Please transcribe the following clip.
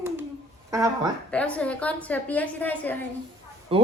มาหาพ่อมา ไปเอาเสื้อให้ก่อน เสื้อเปียก สิถ่ายเสื้อให้นี่